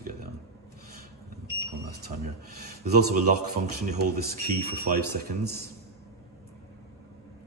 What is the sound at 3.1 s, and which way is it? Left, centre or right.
Speech, right.